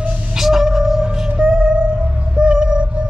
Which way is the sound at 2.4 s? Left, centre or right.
Right.